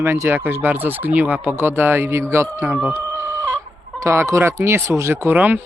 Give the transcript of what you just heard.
Będzie jakoś bardzo zgniła pogoda i wilgotna, bo to akurat nie służy kurom.